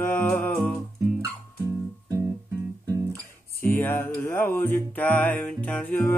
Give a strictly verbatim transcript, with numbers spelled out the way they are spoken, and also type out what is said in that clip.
See, I'll hold you tight when times get rough.